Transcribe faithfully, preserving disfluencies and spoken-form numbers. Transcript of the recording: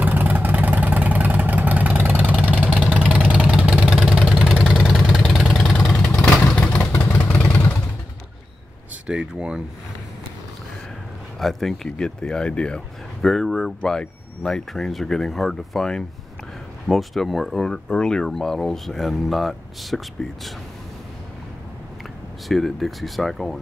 Stage one. I think you get the idea. Very rare bike. Night trains are getting hard to find. Most of them were earlier models and not six speeds. See it at Dixie Cycle.